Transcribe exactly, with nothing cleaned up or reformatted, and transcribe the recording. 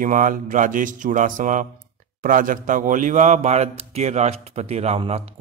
राजेश चूड़ासमा, प्राजक्ता कोली व भारत के राष्ट्रपति रामनाथ।